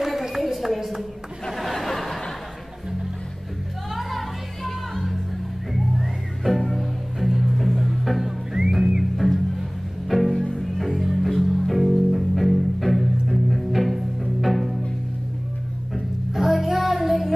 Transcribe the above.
Una canción que se llame así. I can't.